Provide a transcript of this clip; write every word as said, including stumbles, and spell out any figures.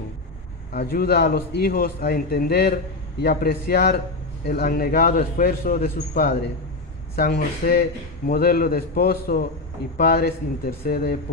Ayuda a los hijos a entender y apreciar el abnegado esfuerzo de sus padres. San José, modelo de esposo y padres, intercede por